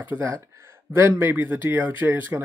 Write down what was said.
After that, then maybe the DOJ is going